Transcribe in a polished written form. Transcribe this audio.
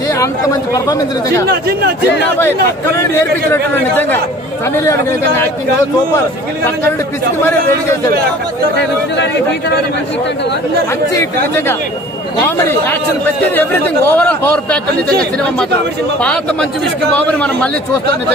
అంత మంచి పర్ఫార్మెన్స్ నిజంగా. చిన్నాబాయ్ పక్క నుండి నేర్పించినట్టు నిజంగా. సన్నీ లియోన్ నిజంగా యాక్టింగ్ సూపర్. పక్క నుండి పిసికి మరీ రెడీ చేశాడు. మంచి హిట్ నిజంగా. కామెడీ, యాక్షన్, ప్రతిదీ everything overall power pack నిజంగా సినిమా మాత్రం. పాత మంచు విష్ణు బాబుని మనం మళ్ళీ చూస్తాం నిజంగా.